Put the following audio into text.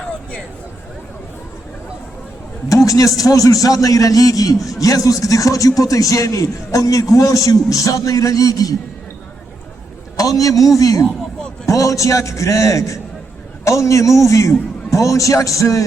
Bóg nie stworzył żadnej religii. Jezus, gdy chodził po tej ziemi, On nie głosił żadnej religii. On nie mówił, bądź jak Grek. On nie mówił, bądź jak Żyd.